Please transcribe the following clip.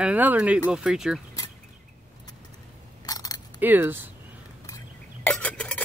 And another neat little feature is